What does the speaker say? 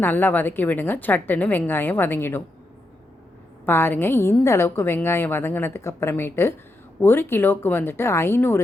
நல்லா வதக்கி விடுங்க. சட்டுன்னு வெங்காயம் வதங்கிடும். பாருங்கள், இந்த அளவுக்கு வெங்காயம் வதங்கினதுக்கு அப்புறமேட்டு 1 கிலோவுக்கு வந்துட்டு 500